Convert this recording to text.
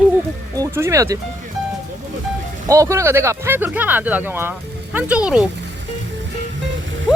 오, 조심해야지. 그러니까 내가 팔 그렇게 하면 안 돼, 나경아. 한쪽으로.